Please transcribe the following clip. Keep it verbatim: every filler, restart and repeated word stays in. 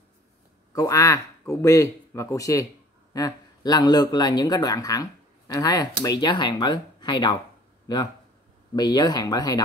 Câu A, câu B và câu C ha. Lần lượt là những cái đoạn thẳng, anh thấy bị giới hạn bởi hai đầu, được không? Bị giới hạn bởi hai đầu.